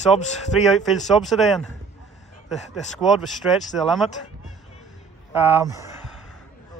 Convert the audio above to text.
Subs, three outfield subs today, and the squad was stretched to the limit.